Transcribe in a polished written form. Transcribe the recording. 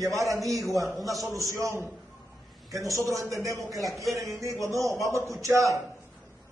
Llevar a Nigua una solución que nosotros entendemos que la quieren en Nigua. No, vamos a escuchar.